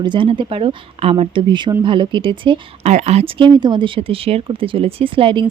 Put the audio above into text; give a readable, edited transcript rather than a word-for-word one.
জানাতে পারো। আমার তো ভীষণ ভালো কেটেছে। আর আজকে আমি তোমাদের সাথে শেয়ার করতে চলেছি স্লাইডিং।